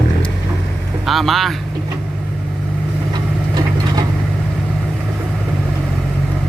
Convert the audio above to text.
มา